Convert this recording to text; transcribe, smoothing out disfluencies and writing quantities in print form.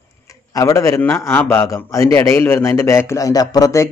അവിടെ വരുന്ന ആ ഭാഗം, അതിന്റെ ഇടയിൽ വരുന്ന, അതിന്റെ ബാക്കിൽ, അതിന്റെ അപ്പുറത്തേക്ക്.